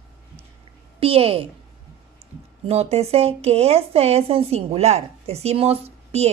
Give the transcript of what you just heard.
Pie. Nótese que este es en singular. Decimos pie.